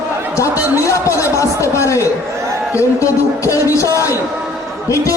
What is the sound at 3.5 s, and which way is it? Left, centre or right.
Music, left.